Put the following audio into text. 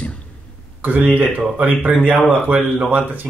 Cosa gli hai detto? Riprendiamo da quel 95.